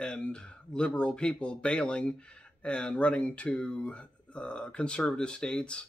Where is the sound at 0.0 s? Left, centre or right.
Left.